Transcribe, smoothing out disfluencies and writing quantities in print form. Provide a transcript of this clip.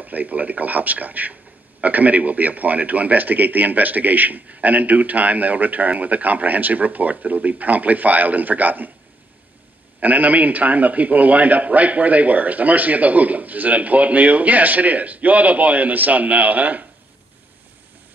Play political hopscotch. A committee will be appointed to investigate the investigation, and in due time they'll return with a comprehensive report that'll be promptly filed and forgotten. And in the meantime, the people will wind up right where they were, at the mercy of the hoodlums. Is it important to you? Yes, it is. You're the boy in the sun now, huh?